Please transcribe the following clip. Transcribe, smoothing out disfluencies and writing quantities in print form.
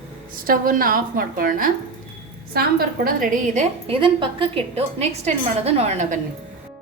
ಸ್ಟವನ್ನು of ಮಾಡ್ಕೊಳ್ಳೋಣ. ಸಾಂಬಾರು ಕೂಡ ready ಇದೆ. ಇದನ್ನು ಪಕ್ಕಕ್ಕಿಟ್ಟು ನೆಕ್ಸ್ಟ್ ಏನು ಮಾಡೋದು ನೋಡೋಣ ಬನ್ನಿ.